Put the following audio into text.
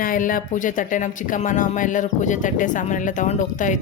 ಎಲ್ಲ ಪೂಜೆ ತಟ್ಟೆ, ನಮ್ಮ ಚಿಕ್ಕಮ್ಮ, ನಮ್ಮ ಅಮ್ಮ ಎಲ್ಲರೂ ಪೂಜೆ ತಟ್ಟೆ ಸಾಮಾನೆಲ್ಲ ತೊಗೊಂಡು ಹೋಗ್ತಾ ಇದ್ರು.